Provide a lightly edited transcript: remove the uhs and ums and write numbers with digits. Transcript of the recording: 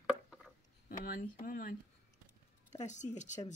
مامانی، مامانی. ترسی یه چم.